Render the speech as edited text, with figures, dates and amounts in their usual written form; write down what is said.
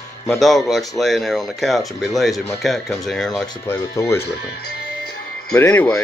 My dog likes to lay in there on the couch and be lazy. My cat comes in here and likes to play with toys with me. But anyway,